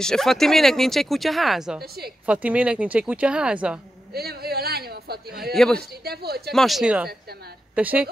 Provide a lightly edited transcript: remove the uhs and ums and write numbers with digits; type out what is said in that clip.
És Fatimének nincs egy kutyaháza? Tessék? Fatimének nincs egy kutyaháza? Ő nem, ő a lányom a Fatima, ő ja, a Masni, de volt, csak Masnina. Már. Tessék?